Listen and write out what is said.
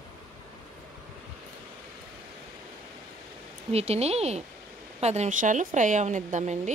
వీటిని 10 నిమిషాలు ఫ్రై అవనిద్దామండి.